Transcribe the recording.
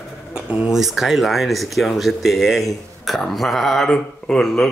Um Skyline esse aqui, ó, um GTR. Camaro, ô louco.